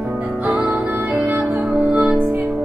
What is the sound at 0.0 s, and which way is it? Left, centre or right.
Music, centre.